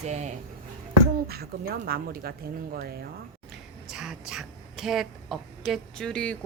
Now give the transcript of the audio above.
이제 콩 박으면 마무리가 되는 거예요. 자, 자켓 어깨 줄이고.